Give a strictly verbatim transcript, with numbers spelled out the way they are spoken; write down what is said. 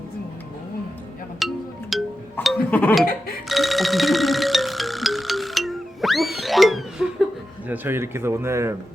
요즘 오늘 너무 약간 통조림. 이제 저희 이렇게 해서 오늘.